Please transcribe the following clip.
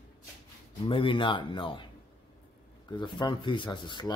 Maybe not, no. Because the front piece has to slide.